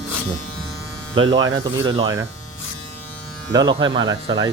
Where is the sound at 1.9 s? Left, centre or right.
Centre.